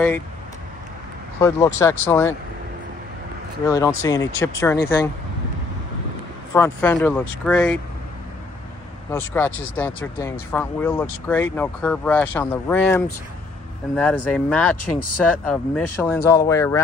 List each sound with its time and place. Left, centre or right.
1.4 s speech: centre
3.6 s speech: centre
6.5 s speech: centre
9.3 s speech: centre
14.8 s speech: left
15.4 s speech: centre